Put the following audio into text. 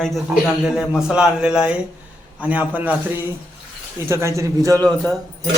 इथं दूध आणलेलं आहे, मसाला आणलेला आहे आणि आपण रात्री इथं काहीतरी भिजवलं होतं हे.